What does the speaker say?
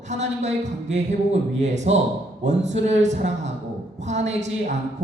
하나님과의 관계 회복을 위해서 원수를 사랑하고 화내지 않고.